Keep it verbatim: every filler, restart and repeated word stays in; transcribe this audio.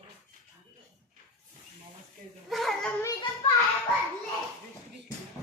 झालं, मी तर पाय पडले.